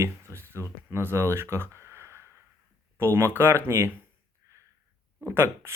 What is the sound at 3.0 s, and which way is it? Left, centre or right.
Speech, right.